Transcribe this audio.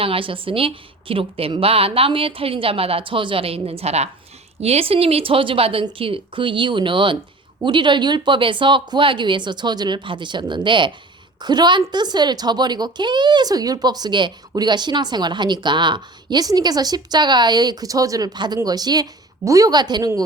하셨으니 기록된 바 나무에 달린 자마다 저주 아래 있는 자라. 예수님이 저주받은 그 이유는 우리를 율법에서 구하기 위해서 저주를 받으셨는데 그러한 뜻을 저버리고 계속 율법 속에 우리가 신앙생활을 하니까 예수님께서 십자가의 그 저주를 받은 것이 무효가 되는.